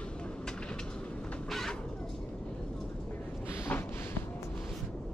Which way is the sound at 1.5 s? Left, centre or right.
Centre.